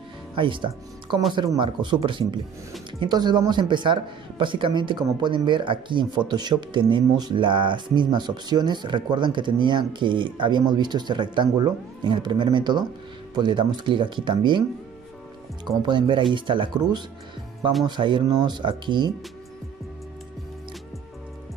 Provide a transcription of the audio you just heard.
Ahí está. Cómo hacer un marco, súper simple. Entonces vamos a empezar. Básicamente, como pueden ver aquí en Photoshop tenemos las mismas opciones. Recuerdan que habíamos visto este rectángulo en el primer método. Pues le damos clic aquí también. Como pueden ver, ahí está la cruz. Vamos a irnos aquí.